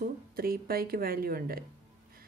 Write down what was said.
Three പൈക്ക് value ഉണ്ട്.